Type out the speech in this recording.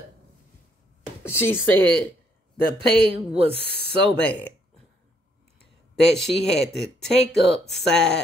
She said the pay was so bad that she had to take up side